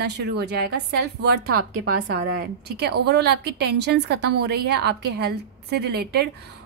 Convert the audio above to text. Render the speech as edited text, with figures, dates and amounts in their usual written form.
शुरू हो जाएगा, सेल्फ वर्थ आपके पास आ रहा है, ठीक है। ओवरऑल आपकी टेंशन्स खत्म हो रही है आपके हेल्थ से रिलेटेड।